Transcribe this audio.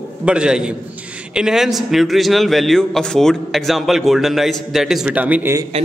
बढ़ जाएगी। Enhance nutritional value of food, example golden rice that is vitamin A and।